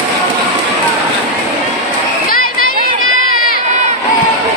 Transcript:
Vai Marina!